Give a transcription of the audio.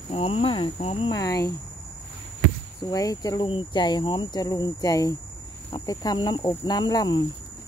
หอมมาก หอมไม้ สวยจะลุงใจ หอมจะลุงใจ เอาไปทำน้ำอบน้ำลำ